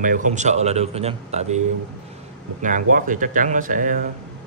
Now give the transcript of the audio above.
Mèo không sợ là được rồi nha, tại vì 1000W thì chắc chắn nó sẽ.